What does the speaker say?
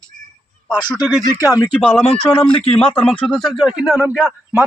500 টাকা কেজি কি আমি কি বালা মাংস আনাম নাকি? মাথার মাংস তো কিনে আনাম গিয়া।